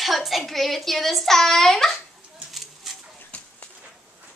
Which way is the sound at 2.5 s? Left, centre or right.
Centre.